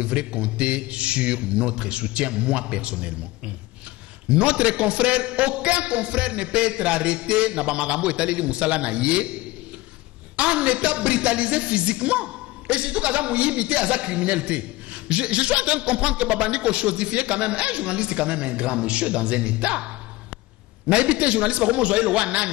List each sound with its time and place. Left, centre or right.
0.0 s speech: right
20.9 s speech: right